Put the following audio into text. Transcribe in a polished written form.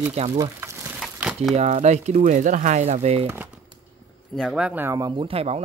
Đi kèm luôn. Thì đây cái đuôi này rất là hay, là về nhà các bác nào mà muốn thay bóng.